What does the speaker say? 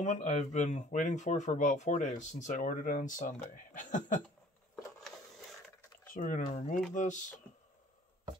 Moment I've been waiting for about 4 days since I ordered it on Sunday. So we're going to remove this.